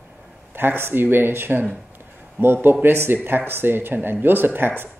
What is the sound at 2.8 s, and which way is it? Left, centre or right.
Speech, right.